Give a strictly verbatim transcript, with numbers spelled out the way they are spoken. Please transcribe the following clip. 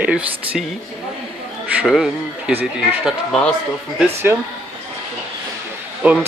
K F C. Schön. Hier seht ihr die Stadt Marsdorf ein bisschen. Und